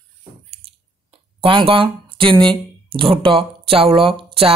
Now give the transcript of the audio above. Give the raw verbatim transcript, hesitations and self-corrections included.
କ'ଣ କ'ଣ? ଚିନି, ଝୋଟ, ଚାଉଳ, ଚା।